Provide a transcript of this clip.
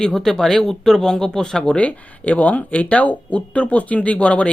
হতে পারে উত্তর বঙ্গোপসাগরে এবং এটাও উত্তর পশ্চিম দিক বরাবর।